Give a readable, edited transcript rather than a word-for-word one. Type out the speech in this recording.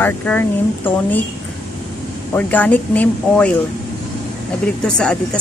Parker Neem Tonic Organic Neem Oil. Nabili ito sa Adidas.